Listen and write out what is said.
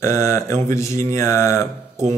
É um Virgínia com